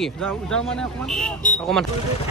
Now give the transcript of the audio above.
যাওঁ মানে অকণমান। অকণমান।